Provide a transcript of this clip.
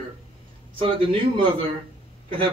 So that the new mother could have